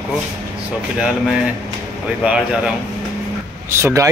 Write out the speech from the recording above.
को। सो फिलहाल मैं अभी बाहर जा रहा हूँ। So guys.